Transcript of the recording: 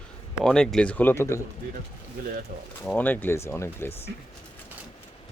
অনেক গ্লেজ, খোলো তো দেখো। অনেক গ্লেজ, অনেক গ্লেজ।